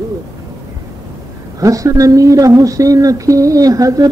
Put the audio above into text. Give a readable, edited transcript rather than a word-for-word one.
حسن مير حسين کي حضرت.